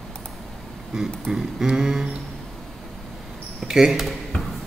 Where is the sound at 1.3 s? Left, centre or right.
Centre.